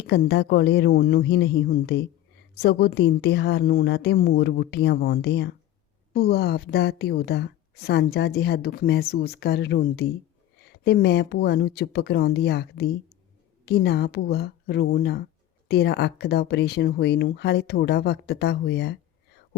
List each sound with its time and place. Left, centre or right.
0.0 s a woman's voice: left